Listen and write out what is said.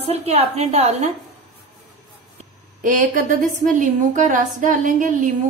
Muscle के आपने डालना। एक अदद इसमें लीमू का रस डालेंगे। लीमू।